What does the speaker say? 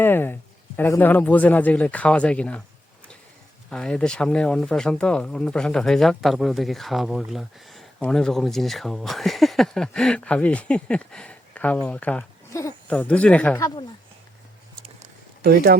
হ্যাঁ, এরা কিন্তু এখনো বোঝে না যেগুলো খাওয়া যায় কিনা। আর এদের সামনে অন্নপ্রাশন, তো অন্নপ্রাশনটা হয়ে যাক, তারপরে ওদেরকে খাওয়াবো। এগুলো অনেক রকমের জিনিস খাওয়াবো। খাবি? খাবো, খা। তো দুজনে খা। খাবো না। তো এটা।